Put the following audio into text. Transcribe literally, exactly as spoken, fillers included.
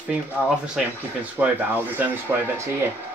Obviously, I'm keeping square bit out. There's only square bits here.